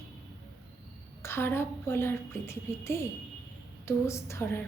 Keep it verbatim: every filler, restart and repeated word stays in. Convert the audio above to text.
খারাপ বলার পৃথিবীতে দোষ ধরার।